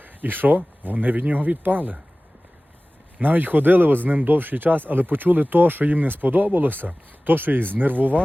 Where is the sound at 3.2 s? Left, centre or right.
Right.